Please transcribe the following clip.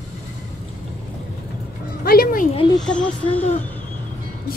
Olha, mãe, ele tá mostrando.